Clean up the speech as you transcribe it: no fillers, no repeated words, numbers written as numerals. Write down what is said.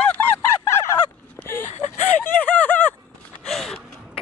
Yeah.